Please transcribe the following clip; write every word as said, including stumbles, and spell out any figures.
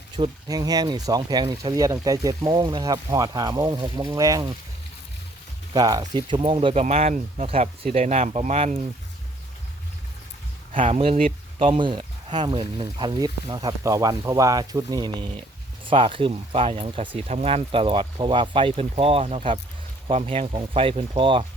ชุดแห้งๆนี่สองแผงนี่เฉลี่ยตั้งแต่เจ็ดโมงนะครับฮอดห้าโมงหกโมงแลง กะสิบชั่วโมงโดยประมาณนะครับสิได้น้ำประมาณ ห้าหมื่นลิตรต่อมื้อห้าหมื่นหนึ่งพันลิตรนะครับต่อวันเพราะว่าชุดนี้นี่ฟ้าครึ้มฟ้าหยังกะสิทำงานตลอด เพราะว่าไฟเพิ่นพอนะครับ ความแห้งของไฟเพิ่นพอ